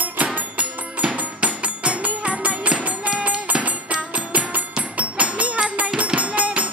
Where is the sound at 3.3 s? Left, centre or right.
Right.